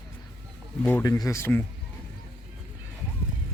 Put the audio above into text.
Boating system.